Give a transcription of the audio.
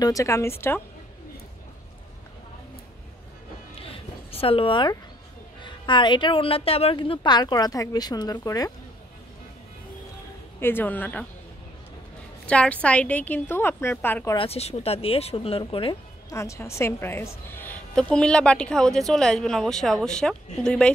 এটা হচ্ছে কামিজটা, সালোয়ার, আর এটার ওড়নাতে আবার কিন্তু পার করা থাকবে সুন্দর করে। এই যে ওড়নাটা চার সাইডেই কিন্তু আপনার পার করা আছে সুতা দিয়ে সুন্দর করে। আচ্ছা, সেম প্রাইস। তো কুমিল্লা বাটিক হাউজে চলে আসবেন অবশ্যই অবশ্যই। 2 বাই।